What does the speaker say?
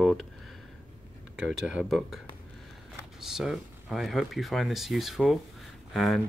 Go to her book. So I hope you find this useful, and